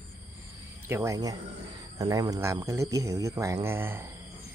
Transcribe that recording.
Chào các bạn nha. Hôm nay mình làm cái clip giới thiệu với các bạn.